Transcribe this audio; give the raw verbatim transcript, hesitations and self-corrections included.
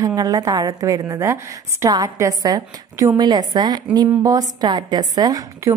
മേഘങ്ങളുടെ താഴത്ത് വരുന്നത് Stratus, cumulus, nimbostratus,